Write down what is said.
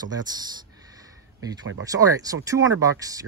So that's maybe 20 bucks. So, all right, so 200 bucks.